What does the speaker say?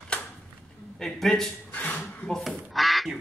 Hey, bitch. Well, you.